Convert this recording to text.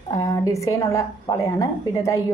ഡിസൈനുള്ള വളയാണ്. പിന്നെ ഇതാ ഈ.